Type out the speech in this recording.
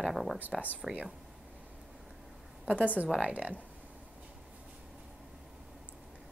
Whatever works best for you. But this is what I did.